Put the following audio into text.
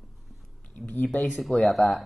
You basically have